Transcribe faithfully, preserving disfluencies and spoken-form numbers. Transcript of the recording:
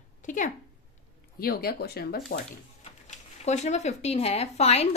ठीक है, ये हो गया question number fourteen. Question number fifteen है, फाइंड।